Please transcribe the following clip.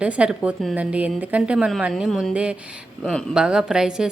సరిపోతుందండి. ఎందుకంటే మనం అన్నీ ముందే బాగా ఫ్రై చేసి.